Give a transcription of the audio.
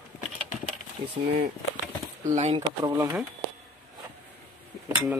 इसमें लाइन का प्रॉब्लम है, इसमें।